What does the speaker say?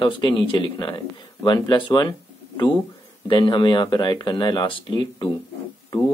था उसके नीचे लिखना है। 1 + 1 2, then हमें यहाँ पे राइट करना है लास्टली 2। 2।